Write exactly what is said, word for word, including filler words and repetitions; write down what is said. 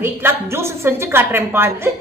Weight loss juice செஞ்சு காட்டுறேன்ப்பா. இது.